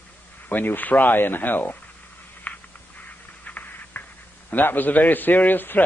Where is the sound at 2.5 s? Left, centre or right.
Left.